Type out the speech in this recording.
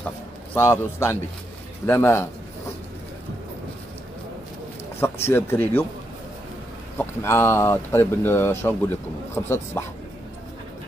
صافي وصلنا النبي. بلا ما فقت شوية بكري اليوم، فقت مع تقريبا شنو نقول لكم 5 الصباح.